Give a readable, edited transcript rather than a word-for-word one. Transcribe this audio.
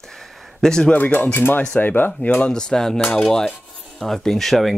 This is where we got onto my sabre. You'll understand now why I've been showing